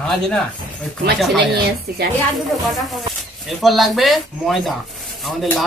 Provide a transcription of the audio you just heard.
না, আমার ছেলে নিয়ে এসেছে। এরপর লাগবে ময়দা। আমাদের।